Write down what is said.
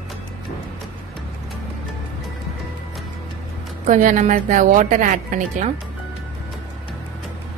கொஞ்சம் நம்ம இந்த வாட்டர் ஆட் பண்ணிக்கலாம்.